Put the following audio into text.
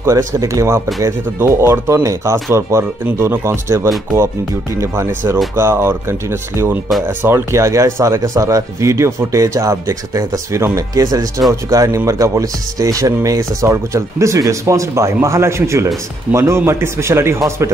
को अरेस्ट करने के लिए वहां पर गए थे तो दो औरतों ने खासतौर पर इन दोनों कांस्टेबल को अपनी ड्यूटी निभाने से रोका और कंटिन्यूसली उन पर असॉल्ट किया गया। सारा का सारा वीडियो फुटेज आप देख सकते हैं तस्वीरों में। केस रजिस्टर हो चुका है निम्बर्गा पुलिस स्टेशन में इस असॉल्ट को चलते। This video sponsored by Mahalakshmi Jewellers, Mano Multi Speciality Hospital.